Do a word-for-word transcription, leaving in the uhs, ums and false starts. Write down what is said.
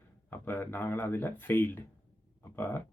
அப்போ நாங்கள் அதில் ஃபெயில்டு. அப்போ.